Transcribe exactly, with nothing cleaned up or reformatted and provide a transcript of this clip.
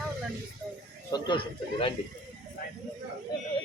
సంతోషం తల్లి, రండి.